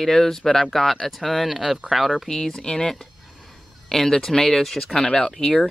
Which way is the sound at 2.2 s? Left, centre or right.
Centre.